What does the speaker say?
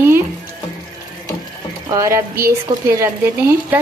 और अब ये इसको फिर रख देते हैं।